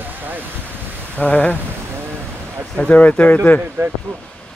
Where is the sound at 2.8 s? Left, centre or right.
Left.